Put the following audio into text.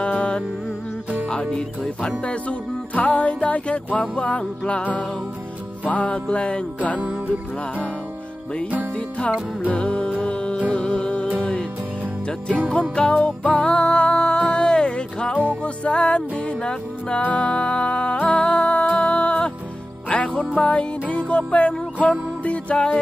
น อดีตเคยฝันแต่สุดท้ายได้แค่ความว่างเปล่า ฟ้าแกล้งกันหรือเปล่าไม่ยุติธรรมเลย จะทิ้งคนเก่าไป เขาก็แสนดีหนักหนา แต่คนใหม่นี้ก็เป็นคนที่ใจ